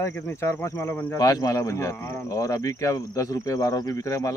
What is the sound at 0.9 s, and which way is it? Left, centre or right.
Speech, centre.